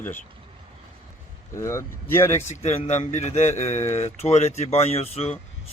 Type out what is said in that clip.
Diğer eksiklerinden biri de tuvaleti, banyosu,